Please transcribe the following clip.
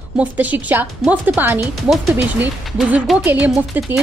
मुफ्त शिक्षा, मुफ्त पानी, मुफ्त बिजली, बुजुर्गों के लिए मुफ्त।